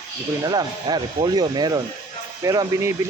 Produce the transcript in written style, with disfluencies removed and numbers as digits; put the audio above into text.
Hindi ko rin alam. Ayan, repolyo, meron. Pero ang binibili